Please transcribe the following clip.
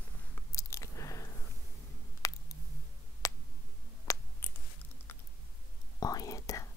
17.